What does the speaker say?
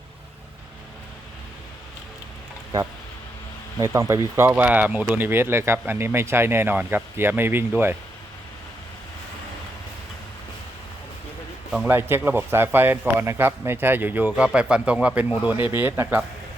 ครับ ไม่ต้องไปวิเคราะห์ว่าโมดูล ABS เลยครับ อันนี้ไม่ใช่แน่นอนครับ เกียร์ไม่วิ่งด้วย ต้องไล่เช็คระบบสายไฟกันก่อนนะครับ ไม่ใช่อยู่ๆก็ไปฟันธงว่าเป็นโมดูล ABS นะครับ